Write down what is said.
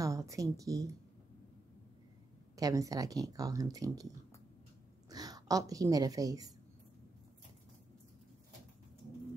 Oh, Tinky. Kevin said I can't call him Tinky. Oh, he made a face.